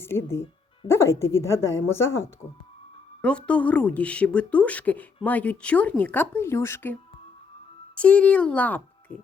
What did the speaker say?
Сліди. Давайте відгадаємо загадку. Жовтогруді щебетушки мають чорні капелюшки. Сірі лапки.